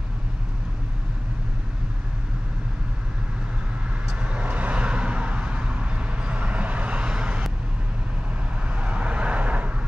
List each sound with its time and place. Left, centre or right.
4.2 s vehicle: right
8.6 s vehicle: right